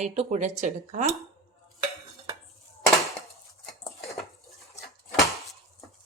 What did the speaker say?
ആയിട്ട് കുഴച്ചെടുക്കാം.